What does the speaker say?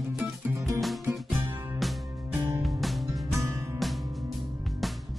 (no speech)